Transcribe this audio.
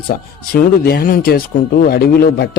శివుడు ధ్యానం చేసుకుంటూ అడవిలో బట్ట.